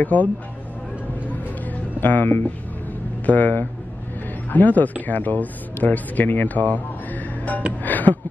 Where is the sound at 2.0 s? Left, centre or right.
Left.